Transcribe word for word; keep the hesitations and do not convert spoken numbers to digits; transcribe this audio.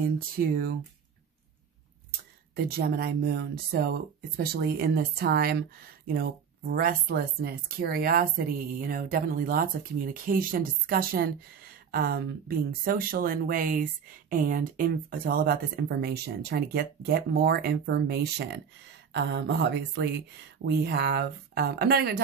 Into the Gemini moon. So especially in this time, you know, restlessness, curiosity, you know, definitely lots of communication, discussion, um, being social in ways, and in, it's all about this information, trying to get, get more information. Um, obviously we have, um, I'm not even